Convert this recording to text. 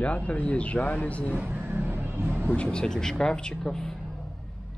Вентилятор есть, жалюзи, куча всяких шкафчиков.